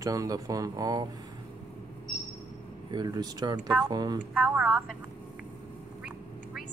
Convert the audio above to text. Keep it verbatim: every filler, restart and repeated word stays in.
Turn the phone off. You will restart the Power, phone. Power off and re, re,